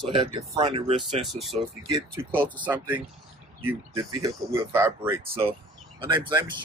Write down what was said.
Also have your front and rear sensors, so if you get too close to something, the vehicle will vibrate. So my name is Amos.